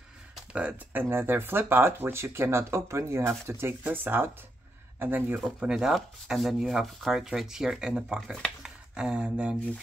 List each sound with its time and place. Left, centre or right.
0.5 s speech: centre
0.9 s speech: right
3.8 s speech: right
5.6 s speech: centre
5.9 s speech: centre
8.6 s a sound: centre